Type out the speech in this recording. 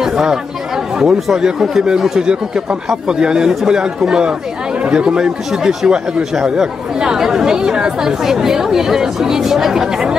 هو المشروع ديالكم كيما المنتج ديالكم كيبقى محفظ، يعني أنتم اللي عندكم ديالكم ما يمكنش يدير شي واحد ولا شي حاجة، ياك؟ لا، هي اللي عندنا الصلاحيات ديالو، هي الكلية ديالنا كتدعمنا.